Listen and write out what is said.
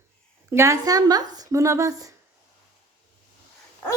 Gel sen bas. Buna bas.